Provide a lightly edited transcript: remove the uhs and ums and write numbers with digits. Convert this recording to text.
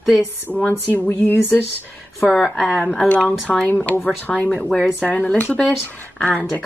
This, once you use it for a long time, over time it wears down a little bit and it